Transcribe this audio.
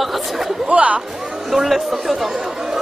와가지고. 우와, 놀랬어, 표정.